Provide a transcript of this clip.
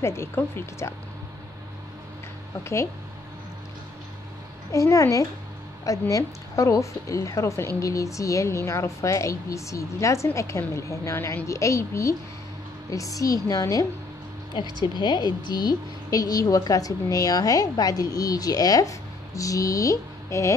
لديكم في الكتاب. Okay، هنا عندنا الحروف الإنجليزية اللي نعرفها A B C D، لازم أكملها. هنا أنا عندي A B، ال C هنا أكتبها، ال D، ال E هو كاتب لنا إياها، بعد ال E يجي F G.